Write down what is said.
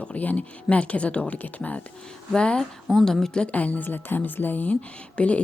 Doğru, yəni mərkəzə doğru getməlidir. Və onu da mütləq əlinizlə təmizləyin. Belə.